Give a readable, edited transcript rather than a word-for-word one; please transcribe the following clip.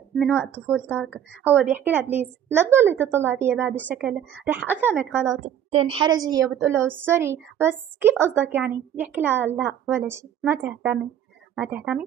من وقت طفولتك. هو بيحكي لها please لا تضلي تطلع فيها بهذا الشكل، رح أفهمك غلط. تنحرج هي وبتقول له sorry بس كيف قصدك يعني؟ بيحكي لها لا ولا شيء، ما تهتمي ما تهتمي.